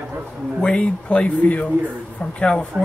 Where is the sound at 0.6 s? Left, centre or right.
Left.